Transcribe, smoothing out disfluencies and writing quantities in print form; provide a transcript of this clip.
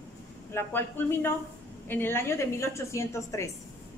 La cual culminó en el año de 1803.